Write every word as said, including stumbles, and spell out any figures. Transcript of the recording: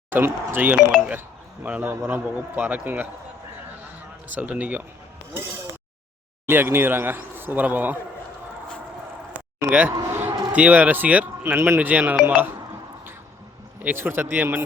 ஜெய் ஹனுமானுங்க. நல்லா மரம் போகும், பறக்குங்க. ரிசல்ட் நிற்கும். அக்னி வராங்க, சூப்பராக போகும். இங்கே தீவிர ரசிகர் நண்பன் விஜய் அண்ணா, எக்ஸ்போர்ட் சத்தியம்மன்.